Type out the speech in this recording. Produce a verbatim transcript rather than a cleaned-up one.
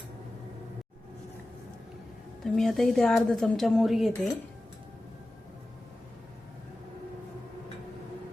तर मी आता इथे अर्धा चमचा मोहरी घेते.